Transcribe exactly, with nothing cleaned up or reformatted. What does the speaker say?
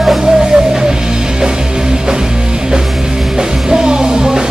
Away. Come on.